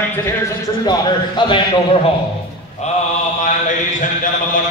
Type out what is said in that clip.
Here's a true daughter of Andover Hall. Oh, my ladies and gentlemen, look.